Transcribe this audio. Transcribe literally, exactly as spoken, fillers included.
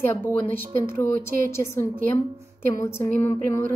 Bună și pentru ceea ce suntem. Te mulțumim în primul rând.